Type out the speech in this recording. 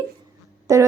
తర్వాత.